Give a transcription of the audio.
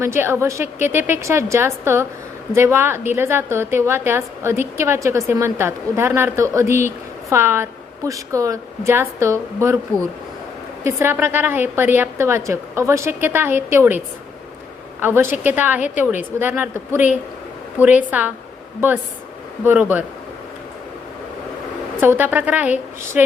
म्हणजे आवश्यकतेपेक्षा जास्त जेव्हा दिलं जातं तेव्हा त्यास अधिक्यवाचक असे म्हणतात. उदाहरणार्थ अधिक, फार, पुष्कळ, जास्त, भरपूर. तिसरा प्रकार आहे पर्याप्तवाचक. आवश्यकता आहे तेवढेच, आवश्यकता आहे तेवढेच. उदाहरणार्थ पुरे, पुरेसा, बस, बरोबर. चौथा प्रकार आहे.